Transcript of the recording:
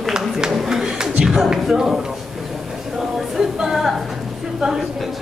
ますよ。ちょっとスーパースーパー。